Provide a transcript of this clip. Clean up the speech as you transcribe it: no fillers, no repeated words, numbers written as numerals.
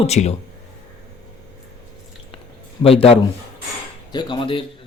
ছিল। ভাই দারুণ। যাক, আমাদের।